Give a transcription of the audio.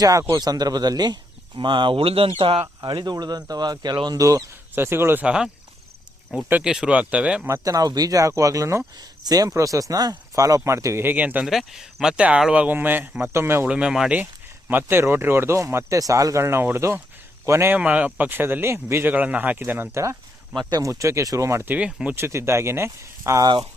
ಹಾಕುವ ಸಂದರ್ಭದಲ್ಲಿ ಅಳಿದು ಉಳಿದಂತಹ ಕೆಲವೊಂದು ಸಸಿಗಳು ಸಹ ಹುಟ್ಟೋಕ್ಕೆ ಶುರು ಆಗ್ತವೆ. ಮತ್ತು ನಾವು ಬೀಜ ಹಾಕುವಾಗ್ಲೂ ಸೇಮ್ ಪ್ರೋಸೆಸ್ನ ಫಾಲೋ ಅಪ್ ಮಾಡ್ತೀವಿ. ಹೇಗೆ ಅಂತಂದರೆ, ಮತ್ತೆ ಆಳವಾಗೊಮ್ಮೆ ಮತ್ತೊಮ್ಮೆ ಉಳುಮೆ ಮಾಡಿ, ಮತ್ತೆ ರೋಟ್ರಿ ಹೊಡೆದು, ಮತ್ತೆ ಸಾಲುಗಳನ್ನ ಹೊಡೆದು, ಕೊನೆಯ ಪಕ್ಷದಲ್ಲಿ ಬೀಜಗಳನ್ನು ಹಾಕಿದ ನಂತರ ಮತ್ತೆ ಮುಚ್ಚೋಕ್ಕೆ ಶುರು ಮಾಡ್ತೀವಿ. ಮುಚ್ಚುತ್ತಿದ್ದಾಗೇ ಆ.